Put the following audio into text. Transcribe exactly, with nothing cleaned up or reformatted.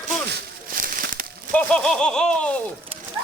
দেখুন। হো হো হো হো হো।